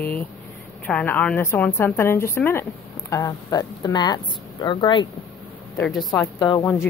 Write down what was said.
Be trying to iron this on something in just a minute. But the mats are great. They're just like the ones you